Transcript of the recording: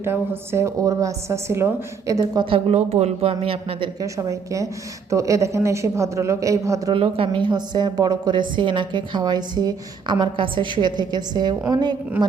এটাও হচ্ছে ওর বাচ্চা ছিল। এদের কথাগুলো বলবো আমি আপনাদেরকে সবাইকে। তো এ দেখেন এসে ভদ্রলোক, এই ভদ্রলোক আমি হচ্ছে বড় করেছি, এনাকে খাওয়াইছি, আমার কাছে শুয়ে থেকেছে অনেক।